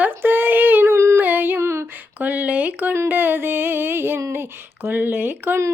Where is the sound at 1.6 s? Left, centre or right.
Right.